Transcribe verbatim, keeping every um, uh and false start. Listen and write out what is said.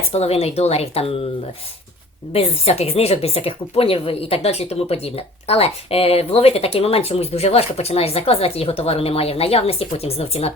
з половиною доларів там. Без всяких знижок, без всяких купонів і так далі і тому подібне. Але е, вловити такий момент чомусь дуже важко, починаєш заказувати, його товару немає в наявності, потім знов ціна.